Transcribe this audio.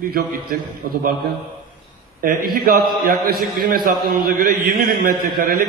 Birçok gittim otoparka. İki kat yaklaşık bizim hesaplamamıza göre 20 bin metrekarelik.